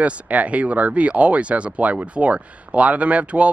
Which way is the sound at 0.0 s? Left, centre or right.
Right.